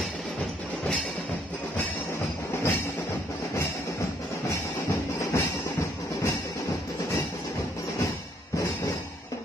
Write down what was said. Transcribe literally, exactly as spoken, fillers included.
(no speech)